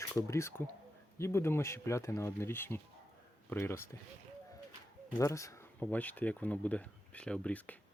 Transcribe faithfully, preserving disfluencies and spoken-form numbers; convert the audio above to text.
Обрізку і будемо щепляти на однорічні прирости. Зараз побачите, як воно буде після обрізки.